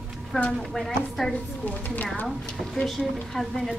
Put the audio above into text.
From when I started school to now, there should have been a